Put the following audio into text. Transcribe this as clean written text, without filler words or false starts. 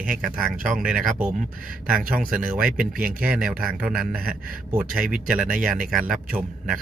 ให้กับทางช่องด้วยนะครับผม ทางช่องเสนอไว้เป็นเพียงแค่แนวทางเท่านั้นนะฮะ โปรดใช้วิจารณญาณในการรับชมนะ